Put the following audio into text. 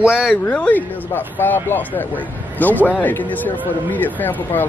Way, really? She lives about 5 blocks that way. No way. She's been making this here for the immediate fam for probably